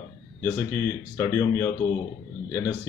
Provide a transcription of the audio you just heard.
जैसे कि स्टेडियम या तो NSC।